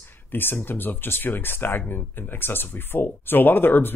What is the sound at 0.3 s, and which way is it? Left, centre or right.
Speech, left.